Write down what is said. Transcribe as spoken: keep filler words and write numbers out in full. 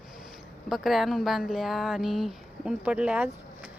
बकऱ्या आणून बांधल्या आणि ऊन पडले आज.